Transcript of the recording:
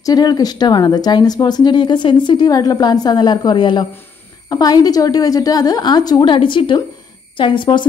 ചെടികൾക്ക് ഇഷ്ടമാണത്. Chinese balsam ചെടിയൊക്കെ sensitive ആയിട്ടുള്ള പ്ലാന്റ്സ് ആണെന്ന് എല്ലാവർക്കും അറിയാലോ. അപ്പോൾ അതിന്റെ ചോട്ടി വെച്ചിട്ട് അത് ആ ചൂടടിച്ചിട്ടും ചൈനീസ് ബോൾസം.